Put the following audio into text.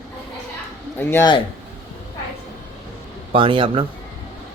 અહીંયા આય. પાણી આપના.